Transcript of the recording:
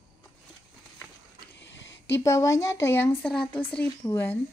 Di bawahnya ada yang 100 ribuan.